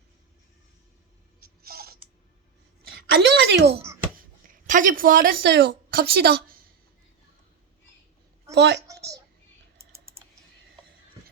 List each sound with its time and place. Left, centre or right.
1.4 s a sound: right
3.2 s a woman's voice: right
4.2 s speech: right
8.5 s a woman's voice: right